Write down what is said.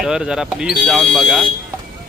तर जरा प्लीज जाऊन बघा.